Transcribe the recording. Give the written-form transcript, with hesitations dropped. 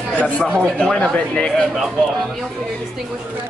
That's the whole point of it, Nick. Meal for your distinguished.